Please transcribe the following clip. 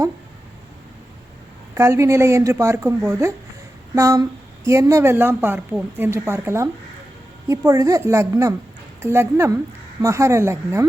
கல்வி நிலை என்று பார்க்கும்போது நாம் என்னவெல்லாம் பார்ப்போம் என்று பார்க்கலாம். இப்பொழுது லக்னம். லக்னம் மகர லக்னம்.